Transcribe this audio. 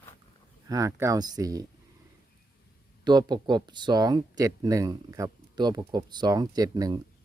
594 ตัวประกบ 271 ครับ ตัวประกบ 271